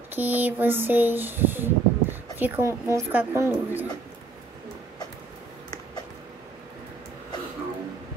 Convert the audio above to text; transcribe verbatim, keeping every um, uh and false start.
Que vocês ficam, vão ficar com dúvida.